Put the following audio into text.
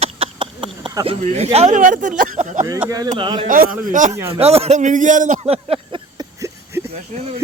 അവര് വരത്തില്ല. വിഴുങ്ങിയാലും നാളെ നാളെ വിഴുങ്ങിയാന്ന്. വിഴുങ്ങിയാലും നാളെ.